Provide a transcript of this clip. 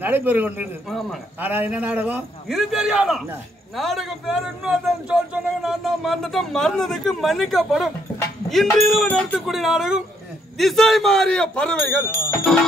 நடைபெறு கொண்டிருக்கு. ஆனா என்ன நாடகம் இது தெரியாதா? நாடகம் பேர் இன்னும் சொன்னாங்க, நான் தான் மறந்துட்டேன். மறந்ததுக்கு மன்னிக்கப்படும். இன்று இரவு நடத்தக்கூடிய நாடகம் திசை மாறிய பறவைகள்.